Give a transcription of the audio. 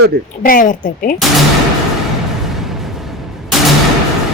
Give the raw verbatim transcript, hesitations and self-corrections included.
Driver తోటి.